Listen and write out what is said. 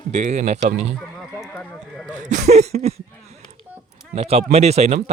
เด้อนะครับนี่ นะครับไม่ได้ใส่น้ำตา